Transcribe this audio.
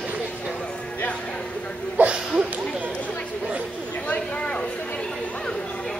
Good girl.